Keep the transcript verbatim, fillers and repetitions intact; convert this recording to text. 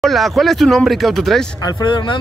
Hola, ¿cuál es tu nombre y qué auto traes? Alfredo Hernández.